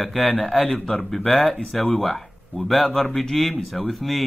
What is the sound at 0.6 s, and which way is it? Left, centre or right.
Speech, left.